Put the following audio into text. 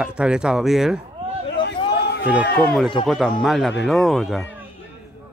Está habilitado bien. Pero cómo le tocó tan mal la pelota.